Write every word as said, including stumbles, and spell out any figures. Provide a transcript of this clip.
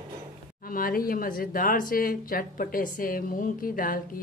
हमारे ये मज़ेदार से चटपटे से मूंग की दाल की।